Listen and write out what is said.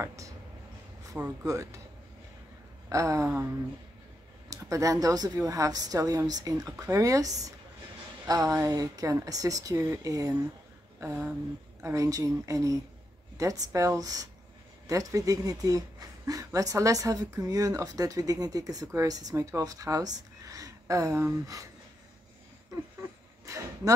For good. But then those of you who have stelliums in Aquarius, I can assist you in arranging any death spells, death with dignity. Let's have a commune of death with dignity, because Aquarius is my 12th house. Not